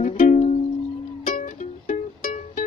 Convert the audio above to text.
(no speech)